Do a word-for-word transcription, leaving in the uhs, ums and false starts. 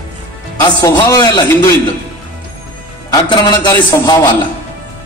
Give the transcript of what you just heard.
ಆ ಸ್ವಭಾವವೇ ಅಲ್ಲ ಹಿಂದೂ. ಆಕ್ರಮಣಕಾರಿ ಸ್ವಭಾವ ಅಲ್ಲ.